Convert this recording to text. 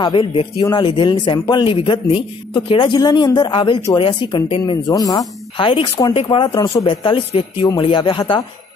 આવેલ વ્યક્તિઓના લીધેલ સેમ્પલની વિગતની, તો ખેડા જિલ્લાની અંદર આવેલ 84 કન્ટેનમેન્ટ ઝોનમાં હાઈરિસ્ક કોન્ટેક્ટવાળા 342 વ્યક્તિઓ મળી આવ્યા હતા.